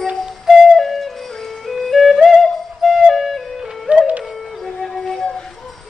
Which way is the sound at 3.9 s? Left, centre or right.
Right.